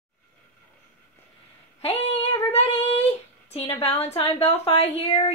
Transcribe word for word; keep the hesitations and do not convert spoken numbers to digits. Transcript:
Hey everybody! Tina Valentine Bellefeuille here.